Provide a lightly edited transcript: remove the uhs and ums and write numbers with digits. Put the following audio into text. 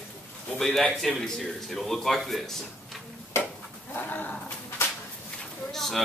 Will be the activity series. It'll look like this. So.